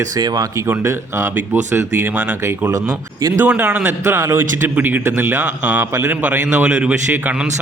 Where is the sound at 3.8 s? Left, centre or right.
Right.